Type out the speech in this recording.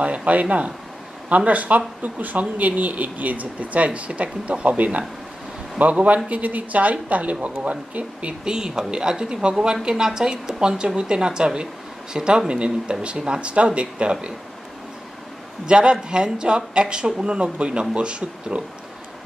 হয় না। আমরা সবটুকু সঙ্গে নিয়ে এগিয়ে যেতে চাই, সেটা কিন্তু হবে না। ভগবানকে যদি চাই তাহলে ভগবানকে পেতেই হবে, আর যদি ভগবানকে না চাই তো পঞ্চভূতে নাচাবে, সেটাও মেনে নিতে হবে, সেই নাচটাও দেখতে হবে। যারা ধ্যান জপ 189 নম্বর সূত্র।